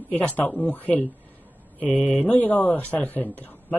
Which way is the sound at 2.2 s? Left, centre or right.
Left.